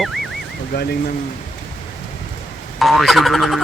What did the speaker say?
Pag galing ng nakaresibo ng.